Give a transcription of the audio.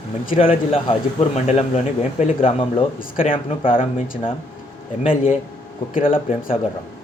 మంచిర్యాల జిల్లా హాజీపూర్ మండలంలోని వేంపల్లి గ్రామంలో ఇసుక ర్యాంపును ప్రారంభించిన ఎమ్మెల్యే కొక్కిరాల ప్రేమ్సాగర్ రావు.